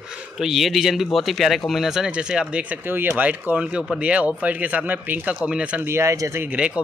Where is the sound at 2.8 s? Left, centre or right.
Right.